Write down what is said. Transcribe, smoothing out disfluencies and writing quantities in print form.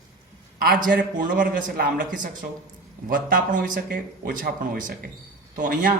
આ જ્યારે પૂર્ણ વર્ગ હશે એટલે આમ લખી શકશો, વત્તા પણ હોઈ શકે, ઓછા પણ હોઈ શકે. તો અહીંયા.